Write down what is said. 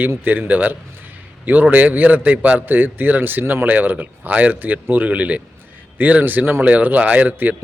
தெரிந்தவர். இவருடைய வீரத்தை பார்த்து தீரன் சின்னமலை அவர்கள் 1800களிலே தீரன் சின்னமலை அவர்கள்.